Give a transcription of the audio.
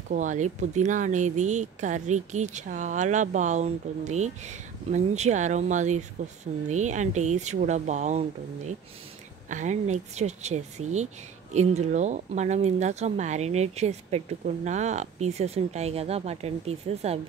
వేసుకోవాలి. పుదీనా అనేది కర్రీకి చాలా బాగుంటుంది, మంచి అరోమా తీసుకొస్తుంది అండ్ టేస్ట్ కూడా బాగుంటుంది. అండ్ నెక్స్ట్ వచ్చేసి ఇందులో మనం ఇందాక మ్యారినేట్ చేసి పెట్టుకున్న పీసెస్ ఉంటాయి కదా, మటన్ పీసెస్, అవి.